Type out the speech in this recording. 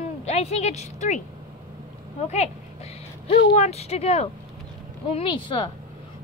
I think it's 3. Okay. Who wants to go? Misa.